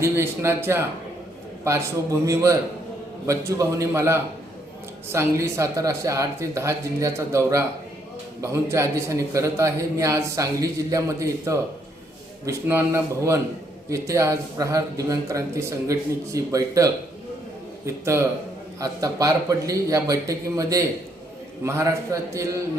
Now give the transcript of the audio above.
अधिवेशनाच्या पार्श्वभूमीवर बच्चूभाऊंनी मला सांगली, सातारा अशा 8 ते 10 जिल्ह्याचा दौरा भाऊंच्या आदेशाने करत आहे. मी आज सांगली जिल्ह्यामध्ये इथं विष्णुअण्णा भवन येथे आज प्रहार दिव्यांग क्रांती संघटनेची बैठक इथं आत्ता पार पडली. या बैठकीमध्ये महाराष्ट्रातील